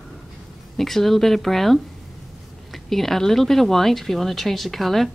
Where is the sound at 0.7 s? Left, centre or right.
Centre.